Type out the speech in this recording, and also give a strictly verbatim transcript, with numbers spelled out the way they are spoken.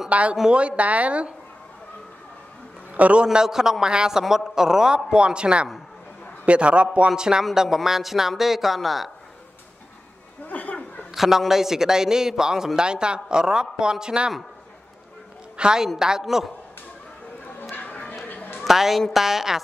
ដើកមួយដែលរស់នៅក្នុងមហាសមុទ្ររាប់ពាន់ឆ្នាំ។ ពាក្យថារាប់ពាន់ឆ្នាំ មិនដឹងប្រមាណឆ្នាំទេ គ្រាន់តែក្នុងន័យសេចក្តីនេះ ព្រះអង្គសម្ដែងថារាប់ពាន់ឆ្នាំហើយ អណ្ដើកនោះតែងតែអា